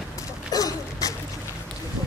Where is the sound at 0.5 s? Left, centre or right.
Left.